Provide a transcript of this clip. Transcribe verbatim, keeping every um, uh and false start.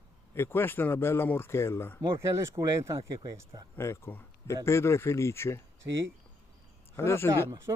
E questa è una bella morchella. Morchella esculenta anche questa. Ecco. Bella. E Pedro è felice. Sì. Sono Adesso calma, sono